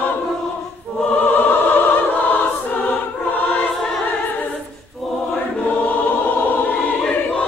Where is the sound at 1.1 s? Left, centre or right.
Left.